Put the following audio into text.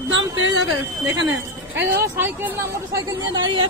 একদম পেয়ে যাবে এখানে। এই দেখো সাইকেল না মোটর সাইকেল নিয়ে দাঁড়িয়ে।